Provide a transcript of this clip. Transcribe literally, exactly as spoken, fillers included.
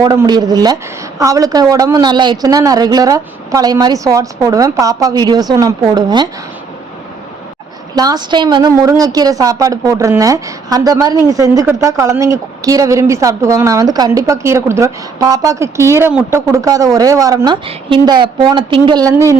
போட முடியறதில்ல. அவளுக்கு உடம்பு நல்லா ஆயிடுச்சுன்னா நான் ரெகுலராக பழைய மாதிரி ஷார்ட்ஸ் போடுவேன். பாப்பா வீடியோஸும் நான் போடுவேன். லாஸ்ட் டைம் வந்து முருங்கைக்கீரை சாப்பாடு போட்டிருந்தேன். அந்த மாதிரி நீங்கள் செஞ்சு கொடுத்தா குழந்தைங்க கீரை விரும்பி சாப்பிட்டுக்குவாங்க. நான் வந்து கண்டிப்பாக கீரை கொடுத்துருவேன். பாப்பாவுக்கு கீரை முட்டை கொடுக்காத ஒரே வாரம்னா இந்த போன திங்கள்லேருந்து.